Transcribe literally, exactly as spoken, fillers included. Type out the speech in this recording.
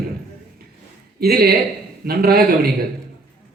இதிலே நன்றாக கவனிங்கள்.